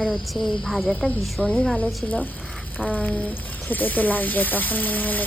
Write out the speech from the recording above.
আর হচ্ছে এই ভাজাটা ভীষণই ভালো ছিল, কারণ খেতে তো লাগবে। তখন মনে হলো।